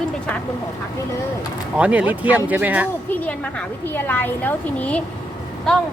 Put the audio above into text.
ขึ้นไปชาร์จบนหอพักได้เลย อ๋อเนี่ยลิเธียมใช่ไหมฮะ ลูกที่เรียนมหาวิทยาลัยแล้วทีนี้ ต้อง